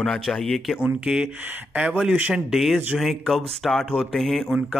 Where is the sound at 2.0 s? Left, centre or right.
Right.